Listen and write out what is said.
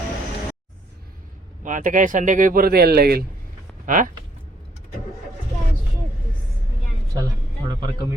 मग आता काय, संध्याकाळी परत यायला लागेल. हा, चला, थोडाफार कमी.